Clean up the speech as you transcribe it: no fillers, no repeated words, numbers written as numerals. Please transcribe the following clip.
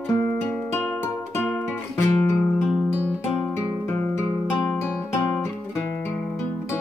(no speech)